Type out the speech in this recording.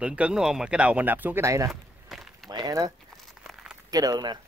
Tưởng cứng đúng không, mà cái đầu mình đập xuống cái này nè, mẹ nó, cái đường nè.